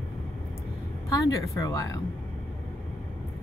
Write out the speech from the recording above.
Ponder it for a while.